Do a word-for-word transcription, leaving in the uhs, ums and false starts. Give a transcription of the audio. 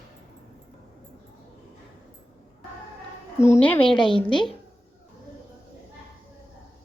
నూనె వేడయింది.